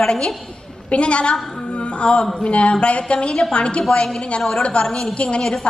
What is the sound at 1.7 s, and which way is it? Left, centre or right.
Music, left.